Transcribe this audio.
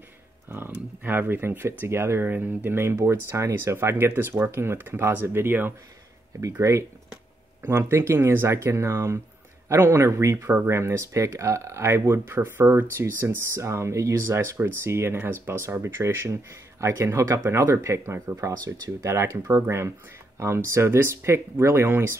how everything fit together, and the main board's tiny, so if I can get this working with composite video, it'd be great. What I'm thinking is I can, I don't want to reprogram this PIC. I would prefer to, since it uses I2C and it has bus arbitration, I can hook up another PIC microprocessor to it that I can program. So this PIC really only